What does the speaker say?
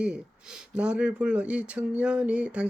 나를 불러 이 청년이